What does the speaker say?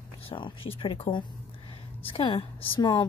So she's pretty cool. It's kind of small.